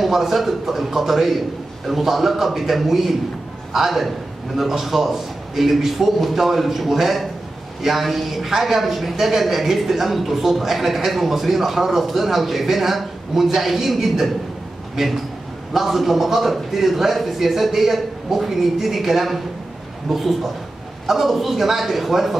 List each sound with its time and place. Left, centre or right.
0.0 s a woman's voice: centre
15.7 s a woman's voice: centre